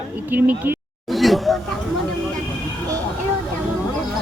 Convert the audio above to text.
ইকিরমিকির।